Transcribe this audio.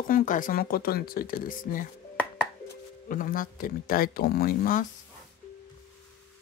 今回そのことについてですね、占ってみたいと思います。